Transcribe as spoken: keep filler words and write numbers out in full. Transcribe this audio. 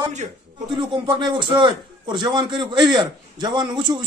Tulio कम पकनावुक सत और जवान करियो अवेयर, जवान वुचु।